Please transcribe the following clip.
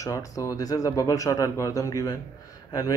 Sort. So this is the bubble sort algorithm given, and we